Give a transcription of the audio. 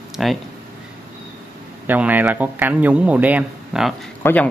Đấy. Dòng này là có cán nhúng màu đen. Đó, có dòng.